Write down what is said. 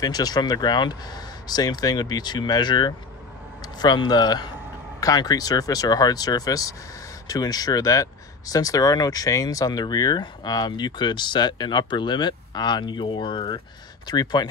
Inches from the ground. Same thing would be to measure from the concrete surface or a hard surface to ensure that. Since there are no chains on the rear, you could set an upper limit on your 3-point.